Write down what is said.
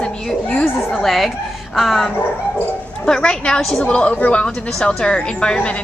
And uses the leg. But right now she's a little overwhelmed in the shelter environment.